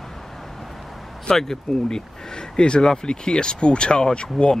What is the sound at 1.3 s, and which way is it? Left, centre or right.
Speech, centre.